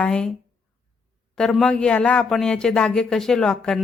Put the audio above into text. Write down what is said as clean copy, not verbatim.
आहे. तर मग याला आपण याचे धागे कसे लॉक करणार?